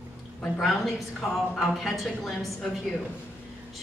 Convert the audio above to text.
When Brown Leaves Call, I'll Catch a Glimpse of You.